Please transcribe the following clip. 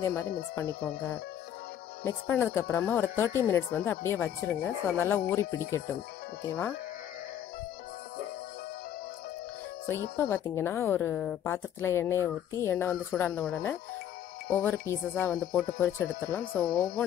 இதே மாதிரி மிக்ஸ் பண்ணிக்கோங்க. மிக்ஸ் பண்ணதுக்கப்புறமா ஒரு 30 மினிட்ஸ் வந்து அப்படியே வச்சுருங்க. ஸோ நல்லா ஊறி பிடிக்கட்டும். ஓகேவா? ஸோ இப்போ பார்த்தீங்கன்னா ஒரு பாத்திரத்தில் எண்ணெயை ஊற்றி எண்ணெய் வந்து சூடான உடனே ஒவ்வொரு பீசஸாக வந்து போட்டு பொரிச்சு எடுத்துடலாம். ஸோ ஒவ்வொரு